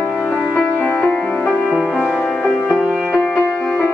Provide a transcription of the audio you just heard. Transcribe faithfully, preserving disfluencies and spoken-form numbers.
(no speech)